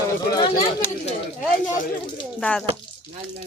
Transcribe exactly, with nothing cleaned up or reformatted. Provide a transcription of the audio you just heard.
দাদা।